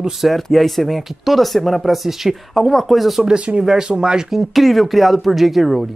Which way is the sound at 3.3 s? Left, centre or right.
Right.